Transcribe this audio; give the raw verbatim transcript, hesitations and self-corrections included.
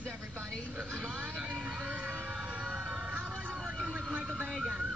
Everybody, live and in person. How was it working with Michael Bay again?